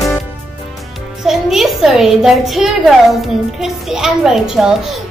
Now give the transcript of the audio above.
So in this story, there are two girls named Christy and Rachel.